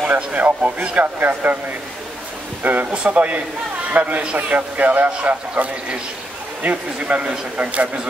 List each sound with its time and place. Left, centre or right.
0.0 s a man's voice: right
2.6 s speech: right
2.9 s a man's voice: right
5.6 s a man's voice: right